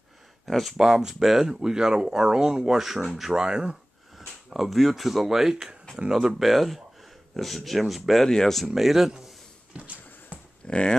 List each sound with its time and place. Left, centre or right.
0.5 s speech: centre
3.3 s speech: centre
4.5 s speech: centre
6.4 s speech: centre
8.3 s speech: centre
8.6 s speech: centre
9.8 s a sound: right
10.6 s speech: centre